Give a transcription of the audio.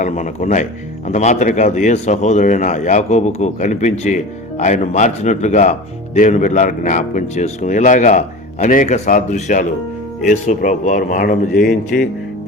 మనకున్నాయి. అంత మాత్రమే కాదు, ఏ సహోదరుడైనా యాకోబుకు కనిపించి ఆయన మార్చినట్లుగా దేవుని బిడ్డలారా జ్ఞాపకం చేసుకుని ఇలాగా అనేక సాదృశ్యాలు యేసు ప్రభు వారు మరణము జయించి.